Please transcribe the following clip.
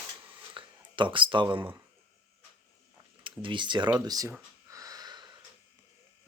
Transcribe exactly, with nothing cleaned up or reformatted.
Так, ставимо двісті градусів.